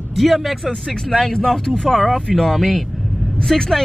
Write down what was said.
DMX and 6ix9ine is not too far off, you know what I mean? 6ix9ine.